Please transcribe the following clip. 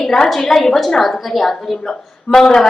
జిల్లా యువజన అధికారి ఆధ్వర్యంలో మంగళవారం.